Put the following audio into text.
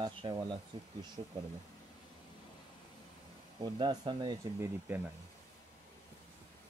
شی ولا څوک شکر دی او دا څه نه چې بې پې نه.